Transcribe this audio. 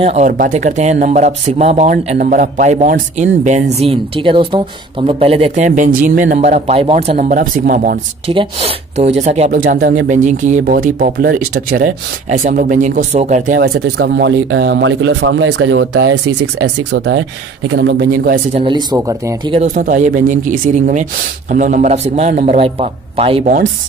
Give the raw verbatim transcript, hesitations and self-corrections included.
और बातें करते हैं number of sigma bond and number of pi bonds in benzene. ठीक है दोस्तों, तो हम लोग पहले देखते हैं बेंजीन में number of pi bonds और number of sigma bonds. ठीक है, तो जैसा कि आप लोग जानते होंगे बेंजीन की ये बहुत ही पॉपुलर स्ट्रक्चर है। ऐसे हम लोग बेंजीन को शो करते हैं। वैसे तो इसका मॉलिक्यूलर फार्मूला इसका जो होता है C six H six होता है, लेकिन हम लोग बेंजीन को ऐसे जनरली शो करते हैं। ठीक है दोस्तों, तो आइए बेंजीन की इसी रिंग में हम लोग number of sigma, number of pi bonds।